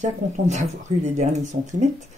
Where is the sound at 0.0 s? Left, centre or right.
Right.